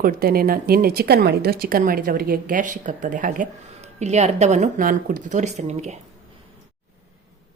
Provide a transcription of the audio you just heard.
ಕೊಡ್ತೇನೆ. ನಾನು ನಿನ್ನೆ ಚಿಕನ್ ಮಾಡಿದ್ದು, ಚಿಕನ್ ಮಾಡಿದರೆ ಅವರಿಗೆ ಗ್ಯಾಸ್ಟ್ರಿಕ್ ಆಗ್ತದೆ. ಹಾಗೆ ಇಲ್ಲಿ ಅರ್ಧವನ್ನು ನಾನು ಕುಡಿದು ತೋರಿಸ್ತೇನೆ ನಿಮಗೆ.